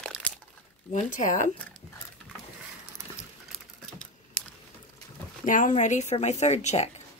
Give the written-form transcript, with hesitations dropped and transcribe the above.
One tab. Now I'm ready for my third check.